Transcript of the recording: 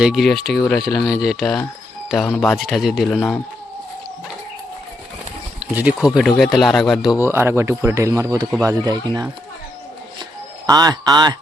এই গিরিবাজটাকে উড়াছিলাম, এই যে এটা, তো এখন বাজি টাজি দিল না। যদি খোপে ঢোকে তাহলে আর একবার দেবো, আর একবার উপরে ঢেল মারবো, তো খুব বাজি দেয় কিনা। আয় আয়।